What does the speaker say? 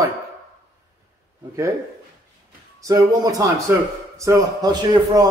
Okay? So one more time. So I'll show you